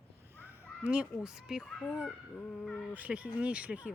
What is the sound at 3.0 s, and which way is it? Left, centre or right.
Speech, right.